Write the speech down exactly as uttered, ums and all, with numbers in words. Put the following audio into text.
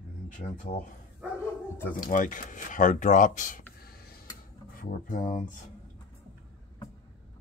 Gentle. It doesn't like hard drops. Four pounds.